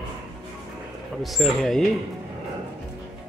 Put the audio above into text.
Observem aí.